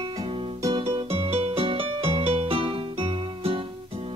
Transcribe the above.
(no speech)